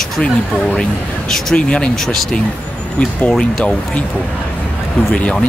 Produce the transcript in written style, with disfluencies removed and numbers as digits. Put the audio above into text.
Extremely boring, extremely uninteresting, with boring, dull people who really aren't.